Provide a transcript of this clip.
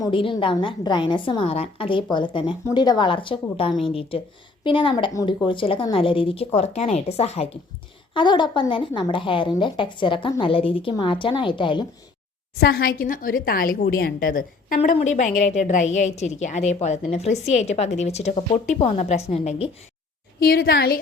മുടിയിലുണ്ടാവുന്ന dryness മാറാൻ, അതേപോലെ തന്നെ മുടിയുടെ വളർച്ച കൂട്ടാൻ വേണ്ടിയിട്ട്, പിന്നെ നമ്മുടെ മുടി കൊഴിച്ചിലൊക്കെ നല്ല രീതിക്ക് കുറയ്ക്കാനായിട്ട് സഹായിക്കും. അതോടൊപ്പം തന്നെ നമ്മുടെ ഹെയറിന്റെ ടെക്സ്ചറൊക്കെ നല്ല രീതിക്ക് മാറ്റാനായിട്ടായാലും സഹായിക്കുന്ന ഒരു താളി കൂടിയാണ് കേട്ടത്. നമ്മുടെ മുടി ഭയങ്കരമായിട്ട് ഡ്രൈ ആയിട്ടിരിക്കുക, അതേപോലെ തന്നെ ഫ്രിസി ആയിട്ട് പകുതി വെച്ചിട്ടൊക്കെ പൊട്ടിപ്പോകുന്ന പ്രശ്നമുണ്ടെങ്കിൽ ഈ ഒരു താളി